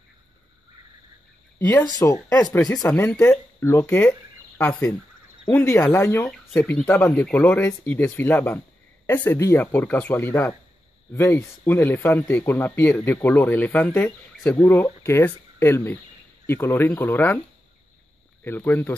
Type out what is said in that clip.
Y eso es precisamente lo que hacen. Un día al año se pintaban de colores y desfilaban. Ese día, por casualidad, veis un elefante con la piel de color elefante, seguro que es Elmer. Y colorín colorán, el cuento.